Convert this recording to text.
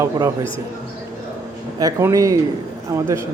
করা হয়েছে। এখনই আমাদের।